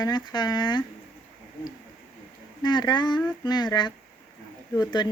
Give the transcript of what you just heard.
นะคะ น่ารัก น่ารัก ดูตัว